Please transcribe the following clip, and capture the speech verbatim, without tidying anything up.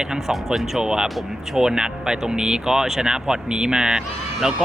ทั้ง สอง คนโชว์ครับผมโชว์ nut ไปตรงนี้ก็ชนะ pot นี้มา แล้วก็